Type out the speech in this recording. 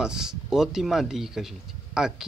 Ótima dica, gente. Aqui.